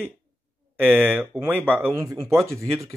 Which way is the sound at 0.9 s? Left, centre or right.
Right.